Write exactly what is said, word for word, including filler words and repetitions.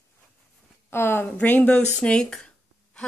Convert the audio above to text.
Uh, rainbow snake.